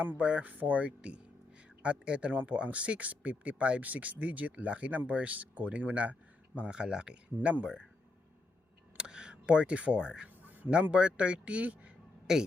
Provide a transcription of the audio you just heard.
Number 40. At ito naman po ang 655 6-digit lucky numbers. Kunin mo na, mga kalaki. Number 44. Number 38.